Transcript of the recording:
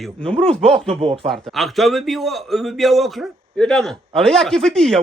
No mróz, bo okno było otwarte. A kto wybijał okno? Wiadomo. Ale jakie wybijał?